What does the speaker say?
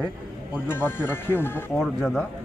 और जो बातें रखी उनको और ज़्यादा।